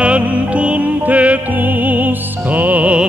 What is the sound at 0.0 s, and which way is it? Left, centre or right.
Music, right.